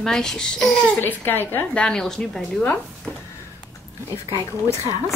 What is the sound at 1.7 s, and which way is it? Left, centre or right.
Speech, centre.